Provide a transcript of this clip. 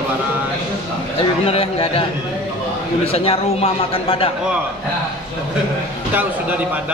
Tapi bener ya, nggak ada tulisannya rumah makan Padang. Oh, kita sudah di Padang.